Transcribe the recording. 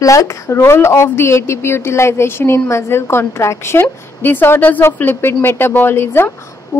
Plug, role of the ATP utilization in muscle contraction, disorders of lipid metabolism.